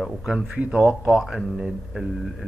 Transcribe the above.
وكان في توقع ان.